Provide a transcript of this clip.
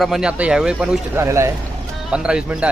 प्रमाणे आता ह्यावेळी पण उशीर झालेला आहे, 15-20 मिनिटं.